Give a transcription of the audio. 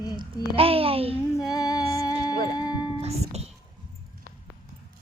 ऐ आई. बोला.